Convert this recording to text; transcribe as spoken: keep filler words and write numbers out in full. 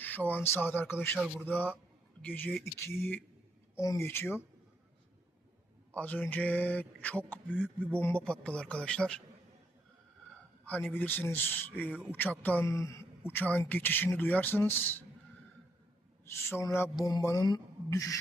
Şu an saat arkadaşlar burada gece ikiyi on geçiyor. Az önce çok büyük bir bomba patladı arkadaşlar. Hani bilirsiniz, e, uçaktan uçağın geçişini duyarsınız. Sonra bombanın düşüşü.